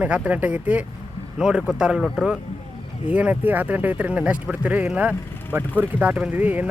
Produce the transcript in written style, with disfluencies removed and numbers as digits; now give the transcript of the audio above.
10 ಗಂಟೆ ಆಗೈತಿ ನೋಡ್ರಿ. ಕೂತಾರಲ್ಲ ಒಟ್ರು. ಏನೈತಿ, 10 ಗಂಟೆ ಐತ್ರಿ. ಇನ್ನು ನೆಕ್ಸ್ಟ್ ಬಿಡ್ತೀರಿ. ಇನ್ನು ಬಟ್ಕುರ್ಕಿ ದಾಟಿ ಬಂದ್ವಿ. ಇನ್ನು.